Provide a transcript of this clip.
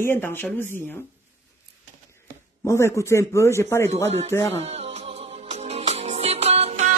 Rien dans jalousie. Hein. Bon, on va écouter un peu, j'ai pas les droits d'auteur.